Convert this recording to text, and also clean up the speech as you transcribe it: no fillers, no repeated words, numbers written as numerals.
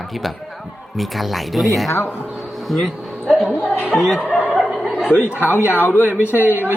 ที่แบบ มีการไหลด้วยฮะ นี่เท้า นี่ นี่ เฮ้ยเท้ายาวด้วยไม่ใช่ไม่